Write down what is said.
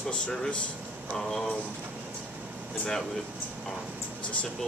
Service, and that it's a simple.